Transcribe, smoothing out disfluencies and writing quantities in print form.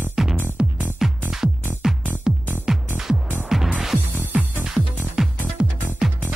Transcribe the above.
(no speech)